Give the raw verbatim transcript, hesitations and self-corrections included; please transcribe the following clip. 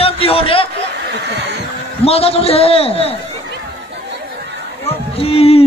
কি হরে? মাথা চলে। কি?